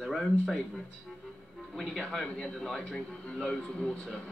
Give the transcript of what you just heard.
Their own favourite. When you get home at the end of the night, drink loads of water.